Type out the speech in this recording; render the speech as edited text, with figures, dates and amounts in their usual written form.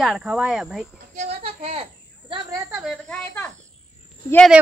झाड़ खवाया भाई। क्या हुआ था? खैर जब रहता भेद खाए था। ये देखो।